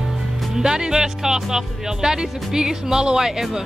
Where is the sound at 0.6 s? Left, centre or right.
Centre.